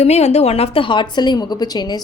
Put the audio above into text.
இதுவுமே வந்து one of the hot selling முகப்பு செயின்.